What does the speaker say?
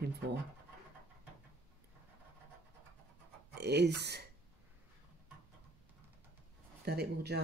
For is that it will just